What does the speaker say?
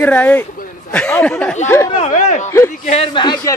Raayay. Heer maxaa?